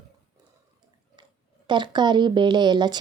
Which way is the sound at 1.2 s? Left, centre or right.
Centre.